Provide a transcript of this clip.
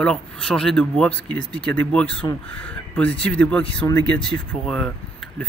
Alors changer de bois, parce qu'il explique qu'il y a des bois qui sont positifs, des bois qui sont négatifs pour le.